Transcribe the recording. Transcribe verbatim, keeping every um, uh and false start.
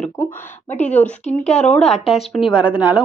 இருக்கும். பட் இது ஒரு ஸ்கின் கேரோடு அட்டாச் பண்ணி வரதுனால.